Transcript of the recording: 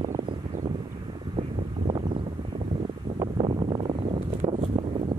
(no speech)